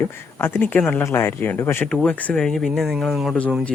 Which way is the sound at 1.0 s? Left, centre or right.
Left.